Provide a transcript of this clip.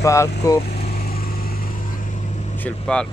Palco, c'è il palco.